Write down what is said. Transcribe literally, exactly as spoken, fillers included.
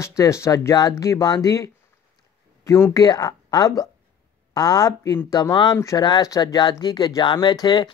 सज्जादगी बांधी, क्योंकि अब आप इन तमाम शराइत सज्जादगी के जामे थे।